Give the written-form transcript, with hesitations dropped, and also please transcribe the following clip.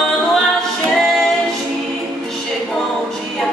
A gente chegou o dia.